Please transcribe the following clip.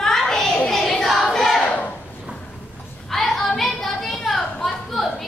I admit the dinner was good.